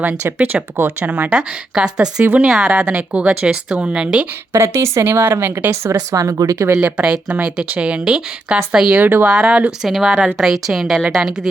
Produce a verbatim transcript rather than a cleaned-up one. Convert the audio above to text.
అని చెప్పి చెప్పుకోవచ్చు అనమాట. కాస్త శివుని ఆరాధన ఎక్కువగా చేస్తూ ఉండండి. ప్రతి శనివారం వెంకటేశ్వర స్వామి గుడికి వెళ్ళే ప్రయత్నం అయితే చేయండి. కాస్త ఏడు వారాలు శనివారాలు ట్రై చేయండి వెళ్ళడానికి.